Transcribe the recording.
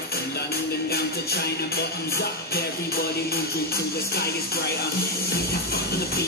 From London down to China, bottoms up, everybody will drink till the sky is brighter. We have fun, the